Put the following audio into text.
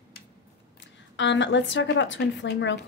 Let's talk about twin flame real